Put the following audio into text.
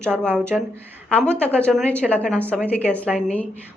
સુચારું આયોજન. આમોદ નગરજનોને છેલ્લા ઘણા સમયથી ગેસ લાઇનની